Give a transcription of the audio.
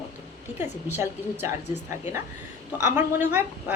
মতো, ঠিক আছে? বিশাল কিছু চার্জেস থাকে না। তো আমার মনে হয়।